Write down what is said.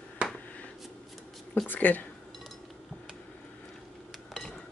Looks good.